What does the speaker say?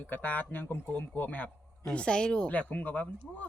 กระตาดยังกลมๆกลมไหมครับ อยู่ไสลูก แรกผมก็ว่าโอ้